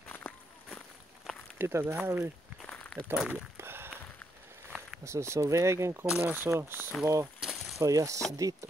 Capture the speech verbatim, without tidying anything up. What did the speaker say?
Titta, det här är ett avlopp. Alltså, så vägen kommer alltså vara höjas ditåt.